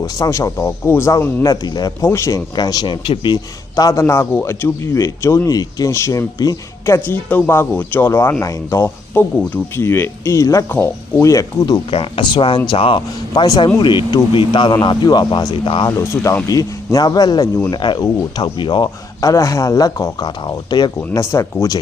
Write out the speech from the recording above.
စောင့်ရှောက်သောကိုစောင့်နတ်သည်လည်းဘုန်းရှင်ကံရှင်ဖြစ်ပြီးသာသနာကိုအကျိုးပြု၍ကျိုးမြည်ကင်းရှင်းပြီးကတ်ကြီးသုံးပါးကိုကျော်လွှားနိုင်သောပုဂ္ဂိုလ်တို့ဖြစ်၍ဤလက်ခေါ်အိုးရဲ့ကုသိုလ်ကံအစွမ်းကြောင့်ပိုင်ဆိုင်မှုတွေတိုးပြီးသာသနာပြုရပါစေသာလို့ဆုတောင်းပြီးညာဘက်လက်ညှိုးနဲ့အအိုးကိုထောက်ပြီးတော့အရဟံလက်ခေါ်ဂါထာကိုတရက်ကို29ကြိမ်။